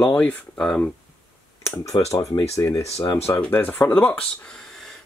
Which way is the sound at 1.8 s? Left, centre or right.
Left.